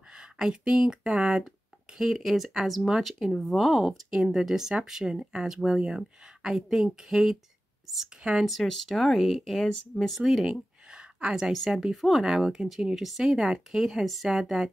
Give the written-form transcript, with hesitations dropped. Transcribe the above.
I think that Kate is as much involved in the deception as William. I think Kate's cancer story is misleading. As I said before, and I will continue to say that, Kate has said that